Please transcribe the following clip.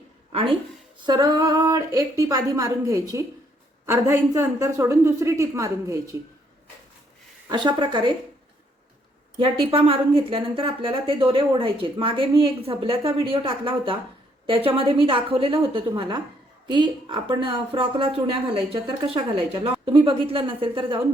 आणि सरळ एक टीप आधी मारून घ्यायची, अर्धा इंच अंतर सोडून दुसरी टीप मारून घ्यायची. अशा प्रकारे या टिपा मारून घेतल्यानंतर आपल्याला ते दोरे ओढायचे. मागे मी एक झबल्याचा व्हिडिओ टाकला होता, त्याच्यामध्ये मी दाखवलेलं होतं तुम्हाला की आपण फ्रॉकला चुण्या घालायच्या तर कशा घालायच्या. तुम्ही बघितलं नसेल तर जाऊन.